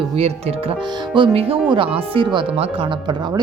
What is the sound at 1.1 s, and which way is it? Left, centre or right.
Speech, right.